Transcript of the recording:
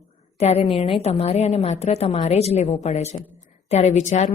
ત્યારે નિર્ણય તમારે અને માત્ર તમારે જ લેવો પડે છે. ત્યારે વિચાર.